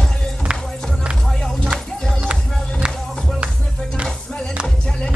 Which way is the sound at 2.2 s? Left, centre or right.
Right.